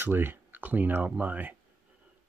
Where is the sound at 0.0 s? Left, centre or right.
Right.